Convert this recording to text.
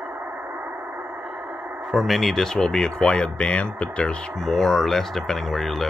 For many, this will be a quiet band, but there's more or less depending where you live.